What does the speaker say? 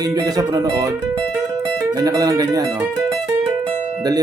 Enjoy ka sa panonood, ganyan ka lang ng ganyan, oh. Dali.